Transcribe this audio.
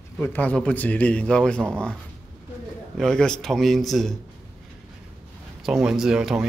不，怕说不吉利，你知道为什么吗？有一个同音字，中文字有同音。